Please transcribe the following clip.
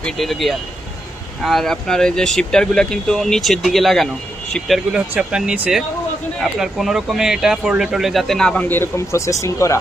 স্পিডের গিয়ার। আর আপনার এই যে শিফটারগুলো কিন্তু নিচের দিকে লাগানো, শিফটারগুলো হচ্ছে আপনার নিচে, আপনার কোনো রকমে এটা পড়লে টলে যাতে না ভাঙে এরকম প্রসেসিং করা।